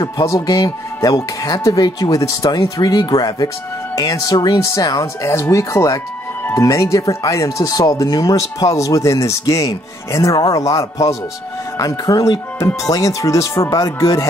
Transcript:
Puzzle game that will captivate you with its stunning 3D graphics and serene sounds as we collect the many different items to solve the numerous puzzles within this game. And there are a lot of puzzles. I'm currently been playing through this for about a good